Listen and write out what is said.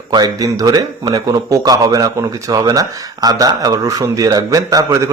কয়েকদিন ধরে, মানে কোনো পোকা হবে না, কোনো কিছু হবে না। আদা আবার রসুন দিয়ে রাখবেন। তারপরে দেখুন।